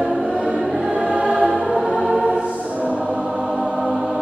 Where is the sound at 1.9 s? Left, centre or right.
Centre.